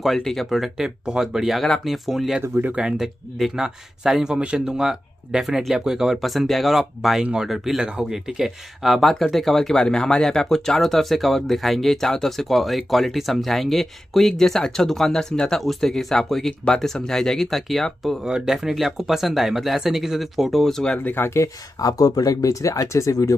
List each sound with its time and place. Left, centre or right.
0.0 s speech: centre
0.8 s speech: centre
2.7 s speech: centre
3.0 s speech: centre
4.4 s speech: right
6.1 s speech: centre
18.2 s speech: centre
21.0 s speech: left
22.6 s speech: left